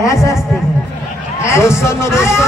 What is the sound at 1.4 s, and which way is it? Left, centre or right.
A man's voice, left.